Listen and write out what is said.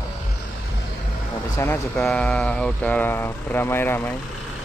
Nah, di sana juga udah beramai-ramai.